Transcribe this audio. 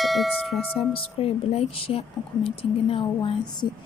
Extra. Subscribe, like, share, commenting naawo wansi.